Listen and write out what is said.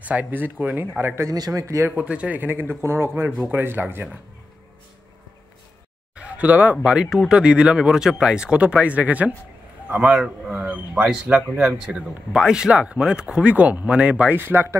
Site visit করে নিন। আর একটা জিনিস আমি ক্লিয়ার করতে চাই, এখানে কিন্তু কোনো রকমের ব্রোকারেজ লাগছে না। তো দাদা, বাড়ির ট্যুরটা দিয়ে দিলাম, এবার হচ্ছে প্রাইস, কত প্রাইস রেখেছেন? আমার 22 লাখ হলে আমি ছেড়ে দেবো। 22 লাখ মানে খুবই কম, মানে 22 লাখ।